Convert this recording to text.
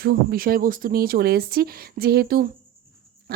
বিষয়বস্তু নিয়ে চলে এসেছি, যেহেতু।